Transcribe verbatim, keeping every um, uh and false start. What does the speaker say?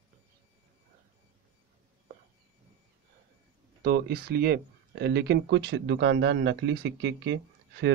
तो इसलिए लेकिन कुछ दुकानदार नकली सिक्के के फिर।